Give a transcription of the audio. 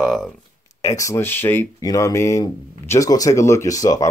Excellent shape, you know what I mean? Just go take a look yourself. I